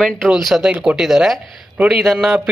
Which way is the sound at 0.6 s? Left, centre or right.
Right.